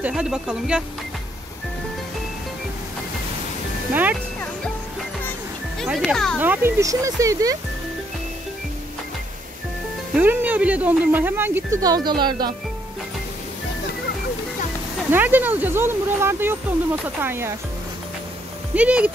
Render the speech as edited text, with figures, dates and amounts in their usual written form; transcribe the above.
Hadi bakalım gel. Mert. Hadi ne yapayım, düşürmeseydi. Görünmüyor bile dondurma. Hemen gitti dalgalardan. Nereden alacağız oğlum? Buralarda yok dondurma satan yer. Nereye gitti?